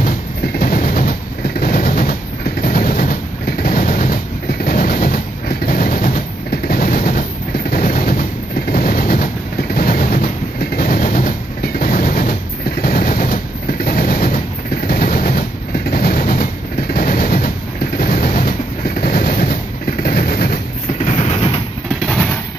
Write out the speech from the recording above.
(no speech)